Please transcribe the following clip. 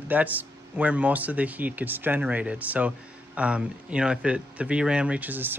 That's where most of the heat gets generated. So, you know, if the VRAM reaches a